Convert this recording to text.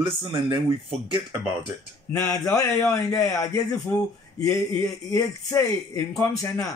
Listen and then we forget about it. Na dza ɔyɛ yɛ ɔnye dɛ agyedzifo yɛtsie nkɔmhyɛ no a.